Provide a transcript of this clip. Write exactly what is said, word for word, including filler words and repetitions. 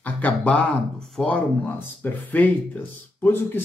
acabado, fórmulas perfeitas, pois o que